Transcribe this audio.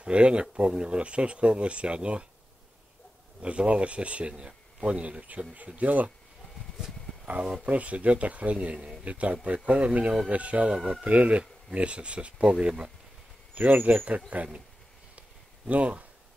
Районах, помню, в Ростовской области оно называлось осеннее. Поняли, в чем еще дело. А вопрос идет о хранении. Итак, Байкова меня угощала в апреле месяце с погреба. Твердая, как камень. Но